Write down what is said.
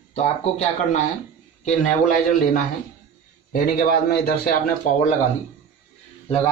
तो आपको क्या करना है कि नेबुलाइज़र लेना है। लेने के बाद में इधर से आपने पावर लगा ली। लगा।